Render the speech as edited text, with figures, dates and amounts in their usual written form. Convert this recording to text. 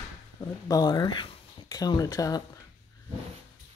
Bar, countertop.